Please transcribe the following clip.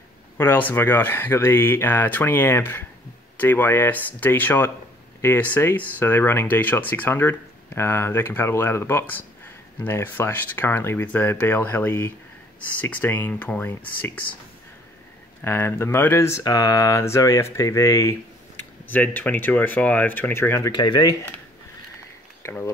What else have I got? I got the 20 amp DYS DShot ESCs, so they're running DShot 600. They're compatible out of the box, and they're flashed currently with the BLHeli 16.6. And the motors are the Zoe FPV Z2205 2300 kV. Coming a little